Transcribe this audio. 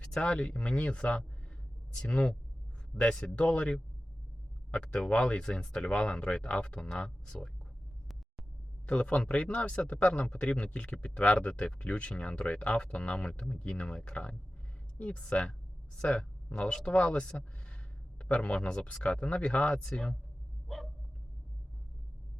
Офіціалі, і мені за ціну 10 доларів активували і заінсталювали Android Auto на Зойку. Телефон приєднався, тепер нам потрібно тільки підтвердити включення Android Auto на мультимедійному екрані. І все. Все налаштувалося. Тепер можна запускати навігацію.